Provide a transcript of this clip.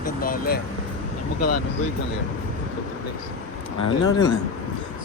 എന്താ അല്ലേ, നമുക്കത് അനുഭവിക്കാൻ കഴിയണം. അതന്നെ പറയുന്നത്.